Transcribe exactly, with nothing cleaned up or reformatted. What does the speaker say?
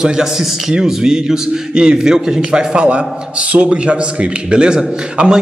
De assistir os vídeos e ver o que a gente vai falar sobre JavaScript, beleza? Amanhã.